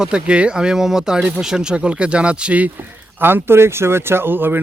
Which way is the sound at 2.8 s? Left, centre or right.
Right.